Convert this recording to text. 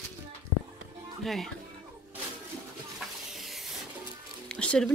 هاي. شتو.